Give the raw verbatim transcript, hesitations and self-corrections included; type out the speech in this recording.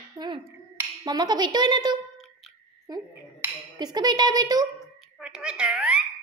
हम्म, मम्मा का बेटू है ना तू? हम्म, किसका बेटा है बेटू?